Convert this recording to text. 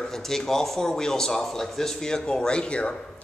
And take all four wheels off like this vehicle right here.